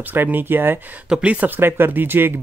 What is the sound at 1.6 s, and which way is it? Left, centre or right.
Speech, right.